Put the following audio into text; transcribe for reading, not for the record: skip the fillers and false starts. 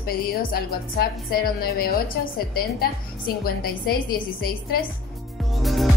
Pedidos al WhatsApp 098 70 56 16 3.